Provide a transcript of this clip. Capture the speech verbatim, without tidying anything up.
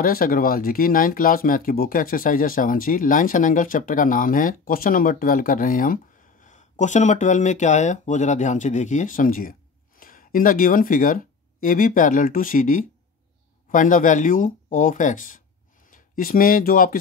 R S Agarwal जी की ninth class math की book है, एक्सरसाइज है seven C, lines and angles chapter का नाम है। Question number twelve कर रहे हैं हम। Question number twelve में क्या है वो जरा ध्यान से देखिए, समझिए। In the given figure A B parallel to C D, find the value of x. इसमें जो आपके